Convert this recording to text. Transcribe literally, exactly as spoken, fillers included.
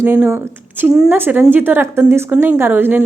నేను చిన్న సిరంజితో రక్తం తీసుకున్నా ఇంకా ఆ రోజు నేను.